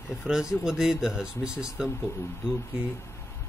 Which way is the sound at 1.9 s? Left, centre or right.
Left.